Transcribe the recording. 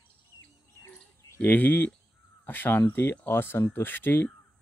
यही अशान्ति, असन्तुष्टि।